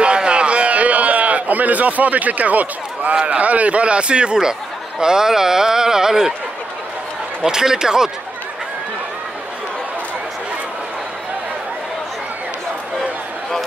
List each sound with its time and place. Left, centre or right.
0.0 s a sound: right
3.3 s speech: right; by 6.3 s centre
7.4 s speech: centre